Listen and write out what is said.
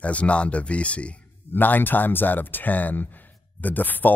as Nanda Visi. 9 times out of 10, the default